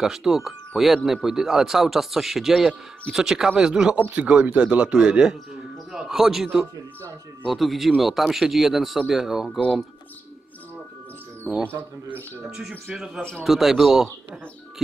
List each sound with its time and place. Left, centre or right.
0.0 s speech: centre
3.9 s a man's voice: right; by 9.6 s centre
11.5 s speech: centre